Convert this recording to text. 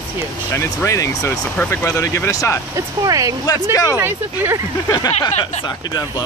It's huge. And it's raining, so it's the perfect weather to give it a shot. It's pouring. Let's go! Wouldn't it be nice if we were... Sorry, did I blow?